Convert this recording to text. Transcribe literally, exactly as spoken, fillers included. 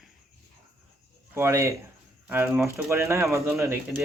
পরে আর নষ্ট করে না, আমার জন্য রেখে দিয়ে।